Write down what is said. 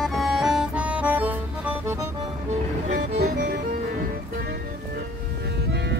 (no speech)